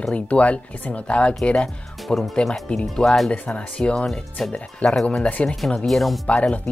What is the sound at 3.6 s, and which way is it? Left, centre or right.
Speech, left.